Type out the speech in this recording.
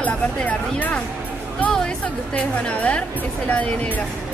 La parte de arriba, todo eso que ustedes van a ver es el ADN de la.